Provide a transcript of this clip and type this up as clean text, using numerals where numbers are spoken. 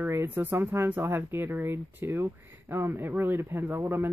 So sometimes I'll have Gatorade too. It really depends on what I'm in.